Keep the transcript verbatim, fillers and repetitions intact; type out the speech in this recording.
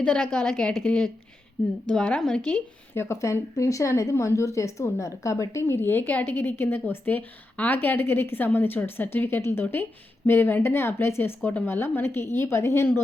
వివిధ రకాల కేటగిరీ ద్వారా మనకి ఈ యొక్క పెన్షన్ అనేది మంజూరు చేస్తూ ఉన్నారు. కాబట్టి మీరు ఏ కేటగిరీ కిందకు వస్తే ఆ కేటగిరీకి సంబంధించిన సర్టిఫికేట్లతోటి మీరు వెంటనే అప్లై చేసుకోవటం వల్ల మనకి ఈ పదిహేను.